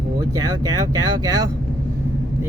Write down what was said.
โหแจ๋วแจ๋วแจ๋วแจ๋ว